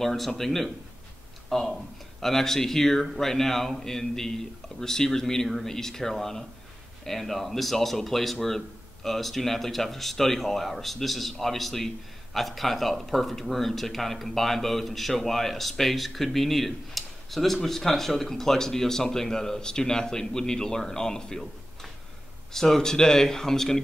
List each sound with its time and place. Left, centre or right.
0.0 s speech: centre
22.5 s speech: centre